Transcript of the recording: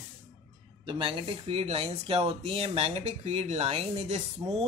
तो magnetic field lines क्या होती हैं? Magnetic field line is a smooth